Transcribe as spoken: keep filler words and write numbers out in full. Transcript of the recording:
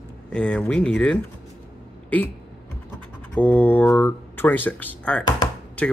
And we needed eight or twenty-six. All right. Take a